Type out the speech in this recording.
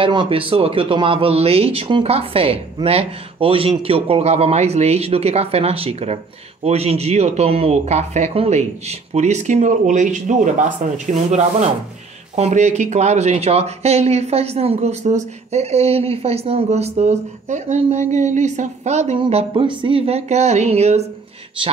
Era uma pessoa que eu tomava leite com café, né? Hoje em que eu colocava mais leite do que café na xícara. Hoje em dia eu tomo café com leite. Por isso que o leite dura bastante, que não durava não. Comprei aqui, claro, gente, ó. Ele faz tão gostoso, ele faz tão gostoso. Ele safado ainda por cima é carinhoso.